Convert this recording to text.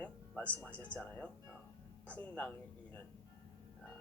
말씀하셨잖아요. 풍랑이 이는.